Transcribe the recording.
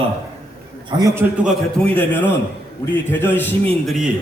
광역철도가 개통이 되면은 우리 대전 시민들이